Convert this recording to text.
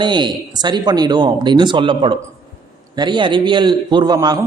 சரி பண்ணிடும் அப்படின்னு சொல்லப்படும். நிறைய அறிவியல் பூர்வமாகவும்.